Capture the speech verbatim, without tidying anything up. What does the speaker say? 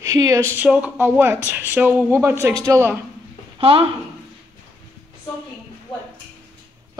He is soaked or wet. So we're about to take Stella. Huh? Soaking what?